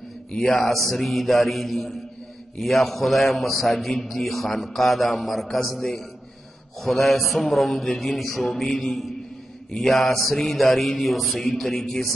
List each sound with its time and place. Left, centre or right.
0.4 s a man's voice: centre